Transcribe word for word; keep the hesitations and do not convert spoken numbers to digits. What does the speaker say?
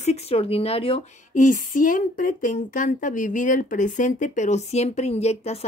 Extraordinario y siempre te encanta vivir el presente, pero siempre inyectas.